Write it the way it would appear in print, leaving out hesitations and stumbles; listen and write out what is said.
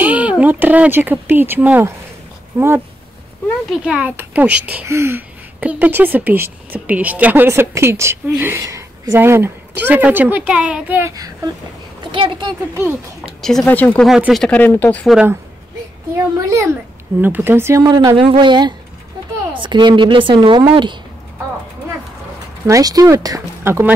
Nu trage că pici, mă! Mă! Nu picat. Puști. Că pe ce să piști? Să piști, să pici. Zion, ce să facem? Ce să facem cu hoții ăștia care nu tot fură? Îi omorâm. Nu putem să-i omorâm, avem voie? Putem. Scrie în Biblie să nu omori. Oh, nu. N-ai știut. Acum.